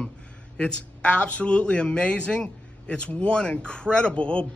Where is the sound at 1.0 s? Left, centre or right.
Left.